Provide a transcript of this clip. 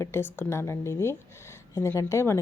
పెట్టేసుకున్నానండి ఇది. ఎందుకంటే మనకి.